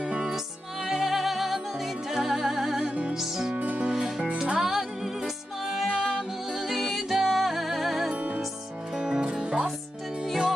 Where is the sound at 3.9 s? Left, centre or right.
Centre.